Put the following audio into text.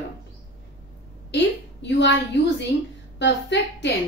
If you are using perfect tense.